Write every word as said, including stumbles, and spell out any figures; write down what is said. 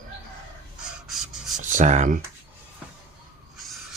สาม